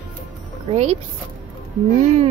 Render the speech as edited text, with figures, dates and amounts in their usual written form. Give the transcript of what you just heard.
Grapes? Mmm.